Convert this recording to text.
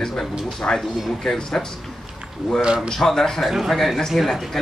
بالنسبة لجمهور سعاد وجمهور كايرو ستيبس، ومش هقدر احرق المفاجأة، الناس هي اللي هتتكلم.